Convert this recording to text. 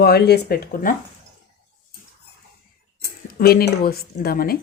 Boil చేసి పెట్టుకున్న వేడి నీళ్ళు పోద్దామని.